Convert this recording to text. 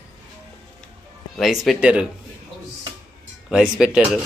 Rice పెట్టారు, rice పెట్టారు.